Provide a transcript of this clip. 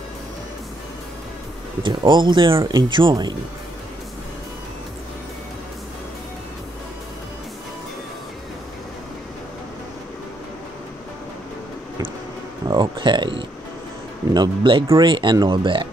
They're all there enjoying. Okay, no black gray and no back.